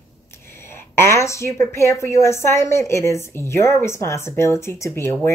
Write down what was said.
As you prepare for your assignment, it is your responsibility to be aware